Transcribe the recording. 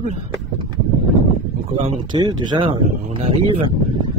Donc on va monter, déjà on arrive.